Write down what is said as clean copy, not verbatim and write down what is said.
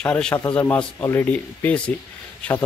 ৭,৫০০ মাছ already পেয়েছি। ৭।